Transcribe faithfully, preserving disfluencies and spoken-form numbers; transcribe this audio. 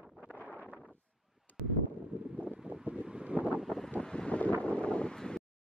(no speech)